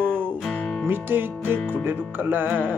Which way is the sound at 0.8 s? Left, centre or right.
Right.